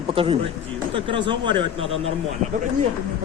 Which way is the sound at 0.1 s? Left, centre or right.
Centre.